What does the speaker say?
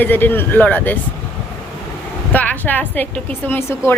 যেদিন লড়া দেশ। তো আশা আছে একটু কিছু মিছু করে।